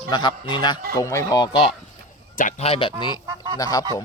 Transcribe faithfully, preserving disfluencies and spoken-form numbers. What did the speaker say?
นะครับ นี่นะกรงไม่พอก็ จัดให้แบบนี้นะครับผม